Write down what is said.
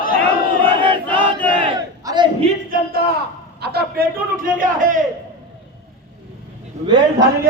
अरे, हीच जनता आता पेटून उठलेली आहे. वेळ झालेली.